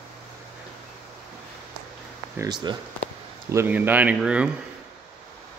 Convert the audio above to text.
Here's the living and dining room.